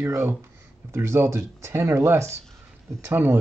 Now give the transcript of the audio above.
If the result is 10 or less, the tunnel